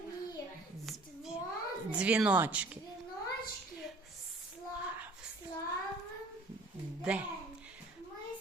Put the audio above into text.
Дзвіночки. Дзвіночки, славим Де? день. Ми.